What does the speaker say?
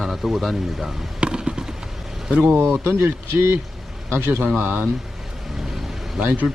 하나 뜨고 다닙니다. 그리고 던질지 낚시에 사용한 라인 줄.